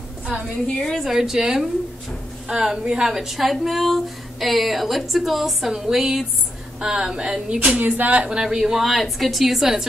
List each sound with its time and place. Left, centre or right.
0.7 s a woman's voice: centre
1.0 s a woman's voice: centre
7.8 s speech: right
8.2 s a woman's voice: centre